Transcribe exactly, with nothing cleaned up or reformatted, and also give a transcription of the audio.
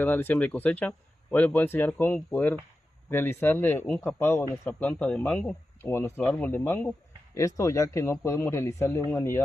Canal de Siembra y Cosecha. Hoy les voy a enseñar cómo poder realizarle un capado a nuestra planta de mango o a nuestro árbol de mango. Esto ya que no podemos realizarle un anillado.